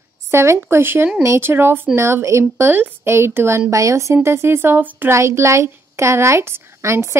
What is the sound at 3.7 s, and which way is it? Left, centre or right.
Speech, right.